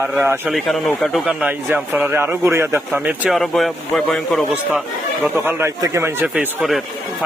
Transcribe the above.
আর আসলে এখানে নৌকা টৌকা নাই যে আপনারা আরো ঘুরিয়া দেখতাম, এর চেয়ে আরো ভয়ঙ্কর অবস্থা গতকাল রাত থেকে মানুষে ফেস করে।